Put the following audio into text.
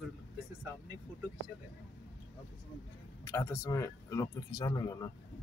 जैसे सामने फोटो खींचा था। आते समय रोक के खिंचा लेंगे ना।